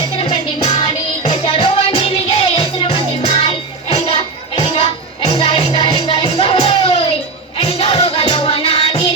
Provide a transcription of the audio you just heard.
ಎತ್ತಿನ ಬಂಡಿ ಮಾಡಿ, ಕೆಸರುವ ನೀರಿಗೆ ಎತ್ತಿನ ಬಂಡಿ ಮಾಡಿ. ಹೆಂಗ ಹೆಂಗ ಹೆಂಗ ಹೆಂಗ ಹೆಂಗ ಹೆಂಗ ಹೋಯ್, ಹೆಂಗ ಹೋಗಲವ್ವ.